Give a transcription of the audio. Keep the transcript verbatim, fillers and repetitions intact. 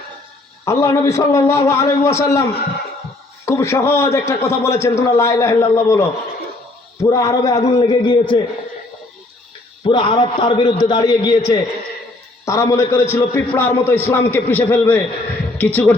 আল্লাহ নবী সাল্লাল্লাহু আলাইহি ওয়াসাল্লাম খুব সহজ একটা কথা বলেছেন, তোমরা লা ইলাহা ইল্লাল্লাহ বলো। পুরো আরবে আগুন লেগে গিয়েছে, পুরো আরব তার বিরুদ্ধে দাঁড়িয়ে গিয়েছে। তারা মনে করেছিল পিঁপড়ার মতো ইসলামকে পিষে ফেলবে, কিছু।